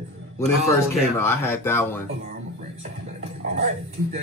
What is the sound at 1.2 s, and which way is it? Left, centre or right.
Speech, centre.